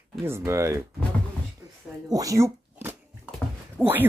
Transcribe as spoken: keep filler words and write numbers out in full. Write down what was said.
Не знаю. Огурчиков соленых. Ух, ю! Ух, ю!